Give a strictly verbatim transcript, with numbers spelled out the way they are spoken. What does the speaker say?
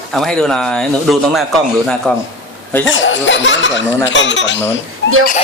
เอามาให้ดูหน่อยหนูดูตรงหน้ากล้องดูหน้ากล้องไม่ใช่ดูฝั่งโน้นฝั่งโน้นหน้ากล้องอยู่ฝั่งโน้น เดี๋ยว